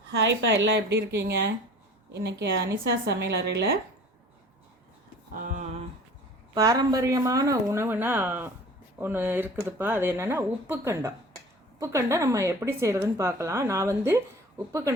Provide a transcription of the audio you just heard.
ஹாய்ப்பா, எல்லாம் எப்படி இருக்கீங்க? இன்றைக்கி அனிசா சமையல் அறையில் பாரம்பரியமான உணவுனா ஒன்று இருக்குதுப்பா. அது என்னென்னா உப்புக்கண்டம். உப்புக்கண்டம் நம்ம எப்படி செய்கிறதுன்னு பார்க்கலாம். நான் வந்து உப்புக்கண்டம்.